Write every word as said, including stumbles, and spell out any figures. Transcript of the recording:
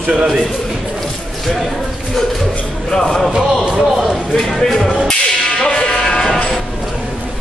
Radi. Bravo, ajmo. Tri, tri.